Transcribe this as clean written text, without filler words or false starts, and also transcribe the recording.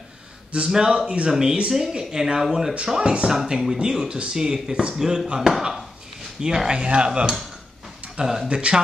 The smell is amazing and I want to try something with you to see if it's good or not. Here I have the